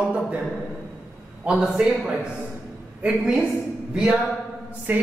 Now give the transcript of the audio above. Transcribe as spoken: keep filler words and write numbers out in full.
Out of them on the same price. It means we are saving.